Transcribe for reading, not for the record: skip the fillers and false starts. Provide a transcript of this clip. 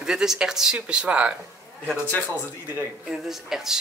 Dit is echt super zwaar. Ja, dat zegt altijd iedereen. Dit is echt